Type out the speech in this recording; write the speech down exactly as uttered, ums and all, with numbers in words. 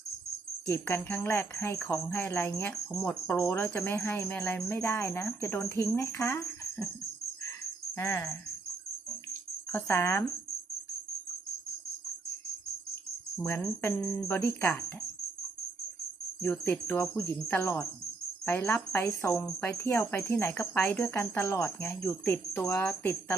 จีบกันครั้งแรกให้ของให้อะไรเงี้ยพอหมดโปรแล้วจะไม่ให้ไม่อะไรไม่ได้นะ จะโดนทิ้งนะคะ อ่า ข้อสาม เหมือนเป็นบอดี้การ์ด อยู่ติดตัวผู้หญิงตลอด ไปรับไปส่งไปเที่ยวไปที่ไหนก็ไปด้วยกันตลอดไง อยู่ติดตัวติดต